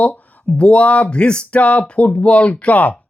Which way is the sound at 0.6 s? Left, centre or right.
Left.